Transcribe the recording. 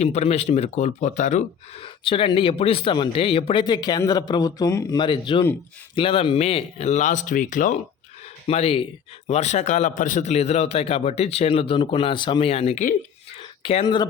Information మీరు కోల్పోతారు. చూడండి, ఎప్పుడు ఇస్తామంటే ఎప్పుడైతే కేంద్ర ప్రభుత్వం మరి జూన్ లేదా మే లాస్ట్ వీక్లో మరి వర్షాకాల పరిస్థితులు ఎదురవుతాయి కాబట్టి చేనులు దున్నుకున్న సమయానికి కేంద్ర.